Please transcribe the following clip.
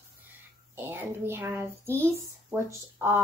And we have these, which are